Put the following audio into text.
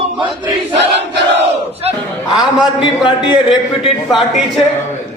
આમ આદમી પાર્ટી એ reputed party છે.